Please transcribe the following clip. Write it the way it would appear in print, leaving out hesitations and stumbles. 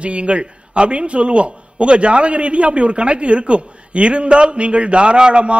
செய்யுங்கள் அப்படின்னு சொல்லுவோம். உங்க ஜாதக ரீதியா அப்படி ஒரு கணக்கு இருக்கும். இருந்தால் நீங்கள் தாராளமாக.